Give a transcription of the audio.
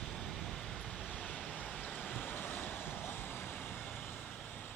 (no speech)